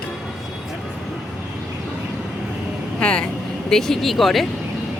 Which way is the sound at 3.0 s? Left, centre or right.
Centre.